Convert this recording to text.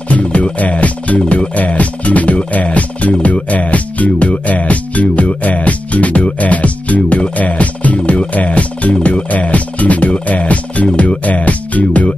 Q U S Q U S Q U S Q U S Q U S Q U S Q U S Q U S Q U S Q U S Q U S Q U S.